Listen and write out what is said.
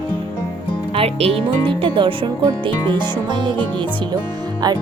আর এই মন্দিরটা দর্শন করতেই বেশ সময় লেগে গিয়েছিল। আর